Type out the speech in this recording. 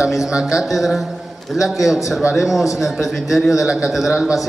La misma cátedra es la que observaremos en el presbiterio de la Catedral Basílica.